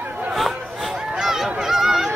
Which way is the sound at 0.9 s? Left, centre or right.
Centre.